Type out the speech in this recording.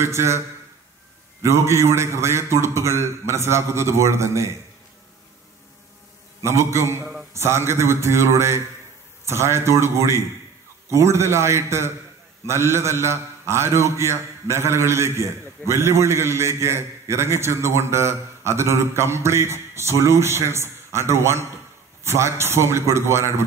വെച്ച് രോഗിയുടെ ഹൃദയത്തുടിപ്പുകൾ മനസ്സിലാക്കുന്നത് പോലെ തന്നെ നമുക്കും സാങ്കേതിക വിദ്യകളുടെ സഹായത്തോടു കൂടി കൂടുതലായിട്ട് നല്ല നല്ല ആരോഗ്യ മേഖലകളിലേക്ക്, വെല്ലുവിളികളിലേക്ക് ഇറങ്ങിച്ചെന്നുകൊണ്ട് അതിനൊരു complete solutions under one പ്ലാറ്റ്ഫോമിൽ കൊടുക്കുവാനായിട്ട്.